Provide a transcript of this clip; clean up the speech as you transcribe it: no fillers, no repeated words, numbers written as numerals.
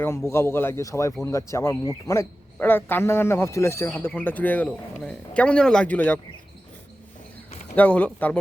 এরকম বোকা বোকা লাগছে, সবাই ফোন ঘাঁটছে, আমার মুড মানে একটা কান্না কান্না ভাব চলে এসছে, হাতে ফোনটা চুরি হয়ে গেলো, মানে কেমন যেন লাগছিলো। যাক যাক হলো। তারপর।